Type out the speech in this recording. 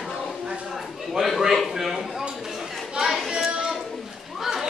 What a great film. Bye, Bill.